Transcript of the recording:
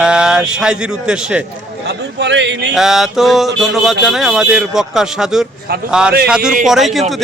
সাইজির উদ্দেশ্যে। তো ধন্যবাদ জানাই আমাদের বক্কার সাধুর। আর সাধুর পরেই কিন্তু।